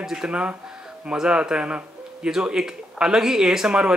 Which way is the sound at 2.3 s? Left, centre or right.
Centre.